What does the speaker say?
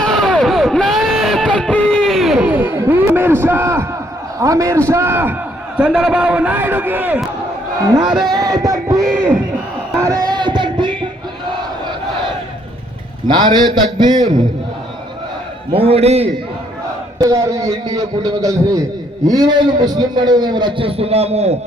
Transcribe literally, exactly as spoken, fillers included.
నారే తక్బీర్! అమీర్ షా, అమీర్ షా, చంద్రబాబు నాయుడుకి నారే తక్బీర్, నారే తక్బీర్. నారే తక్బీర్. మోడీ గారు, ఎన్డీఏ కూటమి కలిసి ఈ రోజు ముస్లింలను మేము రక్షిస్తున్నాము.